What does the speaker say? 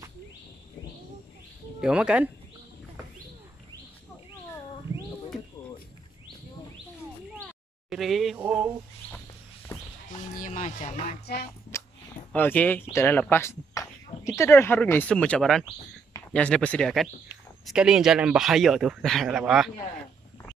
Dia orang makan. Oh. Bunyi macam-macam. Okey, kita dah lepas. Kita dah harungi semua cabaran yang sudah persediakan. Sekali yang jalan bahaya tu. Tak apa.